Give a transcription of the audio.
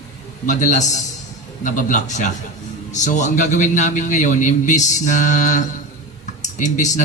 Madalas nabablock siya. So ang gagawin namin ngayon, imbis na